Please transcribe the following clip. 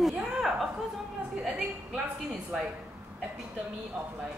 Yeah, of course, one glass skin. I think glass skin is like epitome of like.